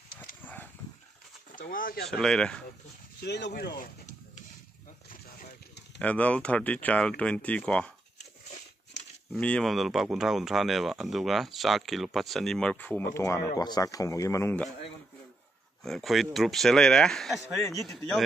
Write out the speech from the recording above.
ꯁꯤ ꯂꯩꯔꯦ꯫ Adult 30, child 20 ꯀꯣ꯫ ꯃꯤ ꯑꯃꯃꯝꯗ ꯂꯨꯄꯥ 30 30ꯅꯦꯕ꯫ ꯑꯗꯨꯒ ꯆꯥꯛꯀꯤ ꯂꯨꯄꯥ 280 ꯑꯃ ꯇꯣꯉꯥꯟꯅꯀꯣ, ꯆꯥꯛ ꯊꯣꯡꯕꯒꯤ ꯃꯅꯨꯡꯗ꯫ ꯑꯩꯈꯣꯏ ꯇ꯭ꯔꯨꯞꯁꯦ ꯂꯩꯔꯦ꯫